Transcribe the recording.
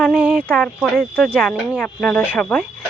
মানে তারপরে তো জানেনই আপনারা সবাই।